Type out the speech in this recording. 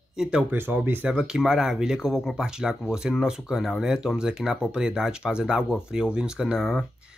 Então, pessoal, observa que maravilha que eu vou compartilhar com você no nosso canal, né? Estamos aqui na propriedade Fazenda Água Fria, Ovinos Canaã.